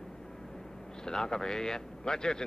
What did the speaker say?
Stenographer here yet? Not yet.